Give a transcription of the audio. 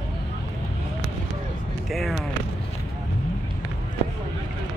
Damn.